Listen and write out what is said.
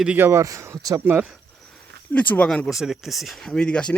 এদিকে আবার হচ্ছে আপনার লিচু বাগান করছে দেখতেছি, আমি এদিকে আসিনি।